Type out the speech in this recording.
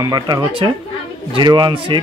নাম্বারটা হচ্ছে 016।